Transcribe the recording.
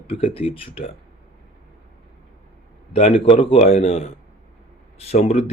దప్పిక తీర్చుట. దాని కొరకు ఆయన సమృద్ధి.